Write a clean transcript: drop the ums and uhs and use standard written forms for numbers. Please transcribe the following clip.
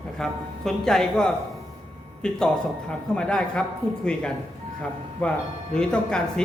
นะครับ สนใจก็ ติดต่อสอบถามเข้ามาได้ครับ พูดคุยกันนะครับว่าหรือต้องการสี